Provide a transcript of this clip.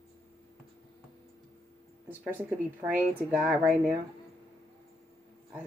This person could be praying to God right now.